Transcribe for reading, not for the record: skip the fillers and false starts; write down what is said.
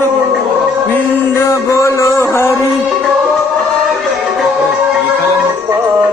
गोविंद बोलो हरि।